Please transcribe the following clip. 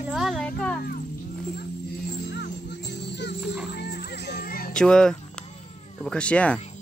Chua, koj puas kho siab?